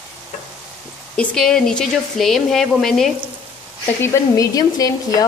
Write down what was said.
इसके नीचे जो फ्लेम है वो मैंने तकरीबन मीडियम फ्लेम किया।